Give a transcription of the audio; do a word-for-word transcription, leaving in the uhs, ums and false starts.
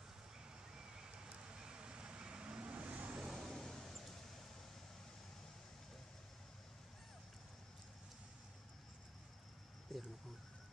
ទៀងផង។